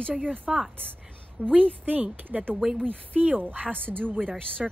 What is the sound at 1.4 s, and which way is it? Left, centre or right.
Speech, right.